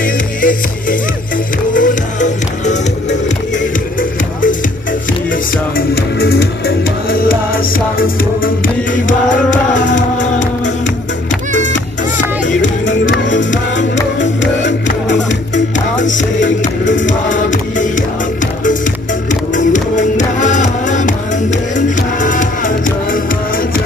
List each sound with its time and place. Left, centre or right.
0.0 s music: left
5.8 s music: left
8.6 s music: left
12.2 s music: left
13.2 s music: left
16.0 s music: left
16.4 s music: left
17.0 s music: left
19.5 s music: left